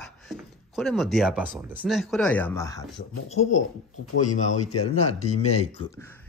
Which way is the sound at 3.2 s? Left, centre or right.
Left.